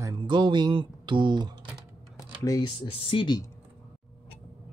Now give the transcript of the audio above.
I'm going to place a CD.